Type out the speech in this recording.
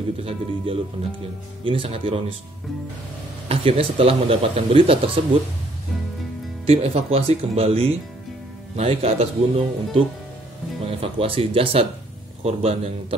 Begitu saja di jalur pendakian. Ini sangat ironis. Akhirnya setelah mendapatkan berita tersebut, tim evakuasi kembali naik ke atas gunung untuk mengevakuasi jasad korban yang